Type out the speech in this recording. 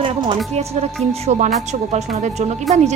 এরকম অনেকেই আছে যারা কিনছো, বানাচ্ছো গোপাল সোনাদের জন্য কিংবা নিজে।